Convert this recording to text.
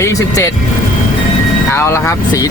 27เอาละครับสี